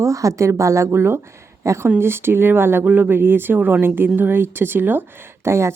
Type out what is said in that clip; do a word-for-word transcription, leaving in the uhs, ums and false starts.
হাতের বালাগুলো, এখন যে স্টিলের বালাগুলো বেরিয়েছে, ওর অনেক দিন ধরে ইচ্ছে ছিল, তাই আজ।